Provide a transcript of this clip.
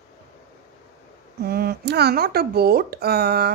No, not a boat.